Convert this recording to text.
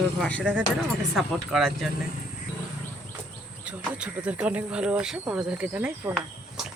পাশে দেখার জন্য, আমাকে সাপোর্ট করার জন্য। চলো, ছোটোদেরকে অনেক ভালোবাসা, বড়োদেরকে জানাই প্রণাম।